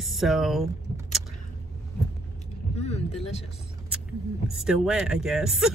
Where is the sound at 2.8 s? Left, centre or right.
Centre.